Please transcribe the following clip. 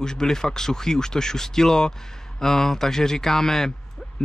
Už byly fakt suchý, už to šustilo, takže říkáme,